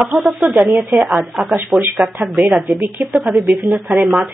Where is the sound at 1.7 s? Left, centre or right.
Right.